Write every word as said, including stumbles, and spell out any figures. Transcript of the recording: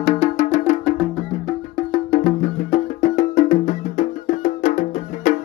(no speech)